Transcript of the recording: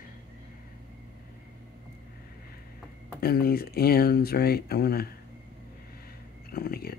And these ends, right? I don't want to get